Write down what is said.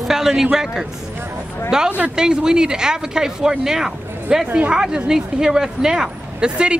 Felony records. Those are things we need to advocate for now. Betsy Hodges needs to hear us now. The city